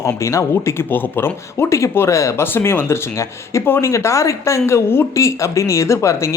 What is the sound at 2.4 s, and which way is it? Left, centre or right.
Speech, left.